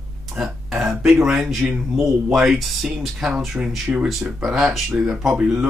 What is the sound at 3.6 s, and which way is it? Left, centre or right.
Speech, right.